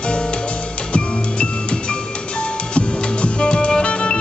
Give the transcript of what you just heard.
(no speech)